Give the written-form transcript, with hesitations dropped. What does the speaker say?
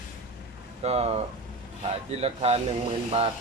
ก็ขายที่ราคา 10,000 บาท